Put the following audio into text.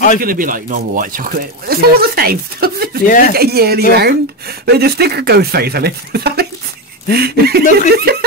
It's going to be like normal white chocolate. It's all the same stuff. Yeah. They get yearly round. They just stick a ghost face on it.